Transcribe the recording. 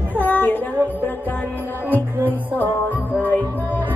เฮียรับประกันไม่เคยสอนใคร